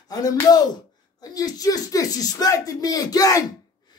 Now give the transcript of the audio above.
And I'm low. And you just disrespected me again.